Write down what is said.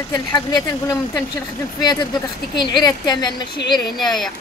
تنلحق ليها تنقول لهم تنمشي نخدم فيها، تقول لك أختي كاين غير الثمن ماشي غير هنايا.